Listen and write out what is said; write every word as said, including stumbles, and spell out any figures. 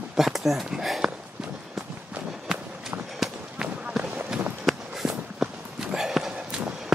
Back then.